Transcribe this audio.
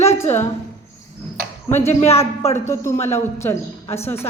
म्हणजे मी आज पडतो, तू मला उचल असं.